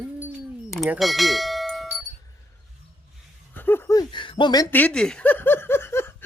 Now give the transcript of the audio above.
เมียงครับพี่ บ่เหม็นตีดิ